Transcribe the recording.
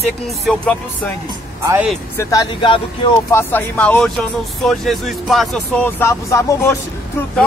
Com o seu próprio sangue. Aí, cê tá ligado que eu faço a rima hoje? Eu não sou Jesus, parça, eu sou o Zabuza Momochi. Trutão.